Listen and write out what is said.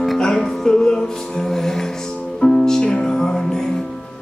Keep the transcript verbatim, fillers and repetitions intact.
Ag the love there is, share her name.